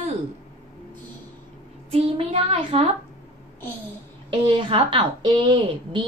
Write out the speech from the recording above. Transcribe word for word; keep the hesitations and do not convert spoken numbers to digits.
G ไม่ได้ครับ A A ครับอ้าว A B.